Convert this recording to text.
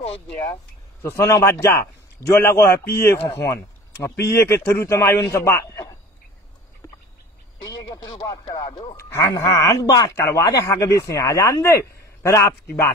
तो सुनो भज्जा, जो लगो है पीए को फोन, और पीए के थ्रू तुम्हारी उनसे बात, पीए के थ्रू बात करा दो। हाँ, हाँ, बात करवा दे, हगबे से आ जान दे, फिर आपकी बात।